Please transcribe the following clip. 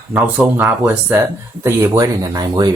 နောက်ဆုံး5ပွဲဆက်သရေပွဲတွေနဲ့နိုင်ပွဲ။